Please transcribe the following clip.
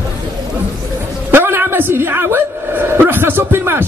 Iwa nɛam a sidi, ɛawed, ruḥ ɣa supermarché.